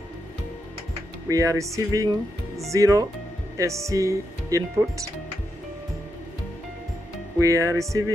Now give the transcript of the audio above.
We are receiving 0 AC input. We are receiving